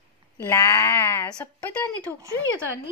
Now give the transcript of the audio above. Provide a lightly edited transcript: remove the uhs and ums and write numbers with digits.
ला सबै त अनि थोक्छु यो त नि।